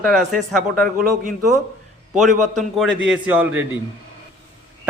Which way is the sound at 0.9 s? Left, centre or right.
Right.